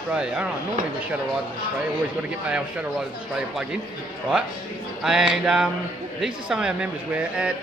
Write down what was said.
Australia. All right, normally with Shadow Riders Australia, always got to get my Shadow Riders Australia plug in, right? And these are some of our members. We're at